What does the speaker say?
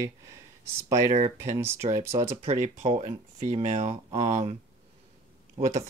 Spider pinstripe. So that's a pretty potent female. With the